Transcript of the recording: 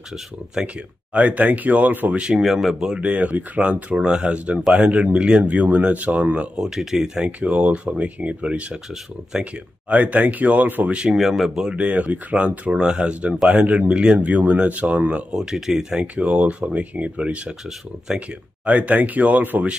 Successful. Thank you. I thank you all for wishing me on my birthday. Vikrant Rona has done 500 million view minutes on OTT. Thank you all for making it very successful. Thank you. I thank you all for wishing me on my birthday. Vikrant Rona has done 500 million view minutes on OTT. Thank you all for making it very successful. Thank you. I thank you all for wishing.